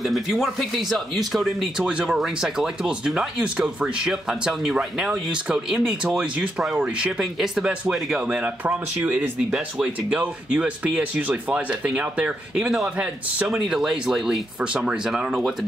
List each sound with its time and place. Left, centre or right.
0.0 s speech: centre